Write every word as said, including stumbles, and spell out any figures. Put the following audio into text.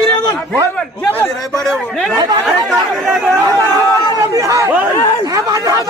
बोल।